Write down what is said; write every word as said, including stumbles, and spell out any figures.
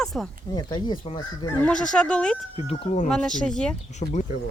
Масла? Ні, та є, вона сюди на- Може, ще долить? Під уклоном У мене ще стоїть. є. Щоб криво.